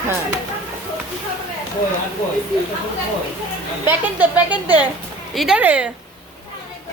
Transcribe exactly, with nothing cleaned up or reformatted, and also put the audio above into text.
হ্যাঁ, প্যাকেট দে, প্যাকেট দে। ইটা রে।